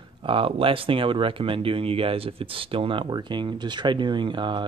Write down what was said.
Last thing I would recommend doing, you guys, if it's still not working, just try doing